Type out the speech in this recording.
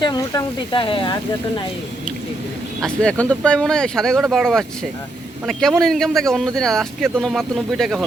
মোটামুটি তাই, আজ যত নাই। আজকে এখন তো প্রায় মনে হয় 11:30 12টা বাজছে। মানে কেমন ইনকাম থাকে অন্যদিন, আর আজকে তো মাত্র 90 টাকা হলো।